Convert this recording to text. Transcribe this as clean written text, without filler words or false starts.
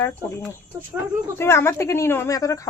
আর করিনি। তুমি আমার থেকে নিয়ে নাও, আমি এতটা খাবো।